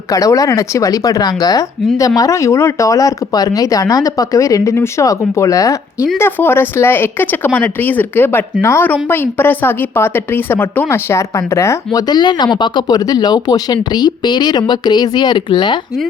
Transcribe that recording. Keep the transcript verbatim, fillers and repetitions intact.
கடவுளா நினைச்சு வழிபடுறாங்க. இந்த மரம் எவ்வளோ டாலா இருக்கு பாருங்க. இது அண்ணாந்து பார்க்கவே ரெண்டு நிமிஷம் ஆகும் போல. இந்த ஃபாரஸ்ட்ல எக்கச்சக்கமான ட்ரீஸ் இருக்கு. பட் நான் ரொம்ப இம்ப்ரெஸ் ஆகி பார்த்த ட்ரீஸை மட்டும் நான் ஷேர் பண்றேன். முதல்ல நம்ம பார்க்க போறது love portion tree. பேரே ரொம்ப கிரேசியா இருக்குல்ல. இந்த